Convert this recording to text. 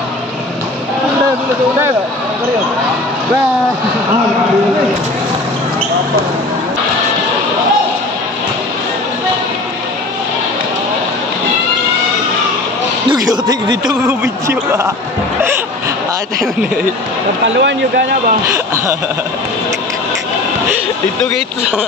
Nagyotik dito ko video ka. Ate mo na eh. Pampaluan yung gana ba? Dito gate.